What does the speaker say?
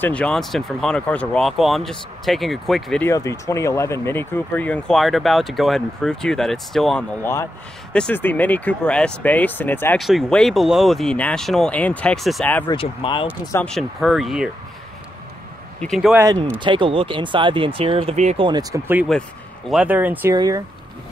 Johnston from Honda Cars of Rockwall. I'm just taking a quick video of the 2011 Mini Cooper you inquired about to go ahead and prove to you that it's still on the lot. This is the Mini Cooper S base, and it's actually way below the national and Texas average of mile consumption per year. You can go ahead and take a look inside the interior of the vehicle, and it's complete with leather interior.